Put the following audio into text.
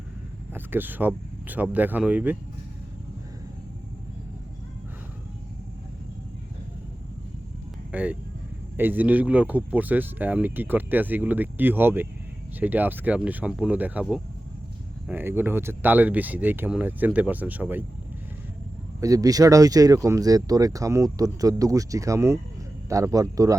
আজকের সব সব দেখানো হইবে। এই এই জিনিসগুলোর খুব প্রসেস, আপনি কি করতে আছি, এগুলো দিয়ে কী হবে সেটা আজকে আপনি সম্পূর্ণ দেখাবো। হ্যাঁ, এগুলো হচ্ছে তালের বিচি, দেখে মনে হয় চিনতে পারছেন সবাই। ওই যে বিষয়টা হয়েছে এইরকম যে তোরে খামু, তোর 14 গোষ্ঠী খামু, তারপর তোর।